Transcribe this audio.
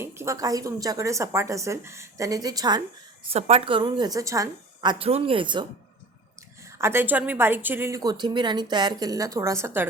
किंवा काही तुमच्याकडे सपाट असेल त्याने ते छान सपाट करून घ्यायचं, छान आथरून घ्यायचं. आता याच्यावर मी बारीक चिरलेली कोथिंबीर आणि तयार केलेला थोडासा तडका.